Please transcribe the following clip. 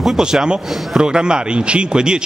Qui possiamo programmare in 5, 10,